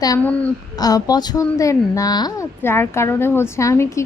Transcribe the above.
তেমন পছন্দের না, যার কারণে হচ্ছে আমি কি।